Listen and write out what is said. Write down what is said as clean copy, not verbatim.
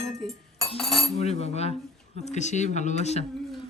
ওরে বাবা, আজকে সেই ভালোবাসা।